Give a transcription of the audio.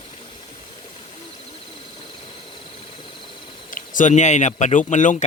ส่วนใหญ่น่ะปลาดุกมันลงก